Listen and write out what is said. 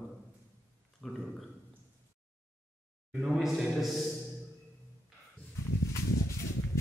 Good luck. You know my status?